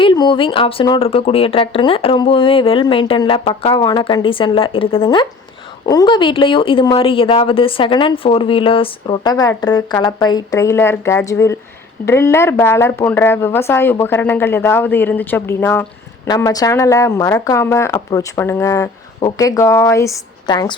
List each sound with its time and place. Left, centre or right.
0.0 s a woman's voice: centre